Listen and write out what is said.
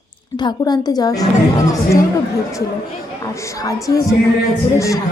ঠাকুর আনতে যাওয়ার সময় আজ প্রচণ্ড ভিড় ছিল, আর সাজিয়েছে মানে ঠাকুরের।